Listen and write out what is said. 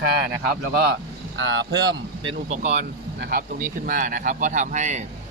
นะครับ แล้วก็ เพิ่มเป็นอุปกรณ์นะครับ ตรงนี้ขึ้นมานะครับ ก็ทำให้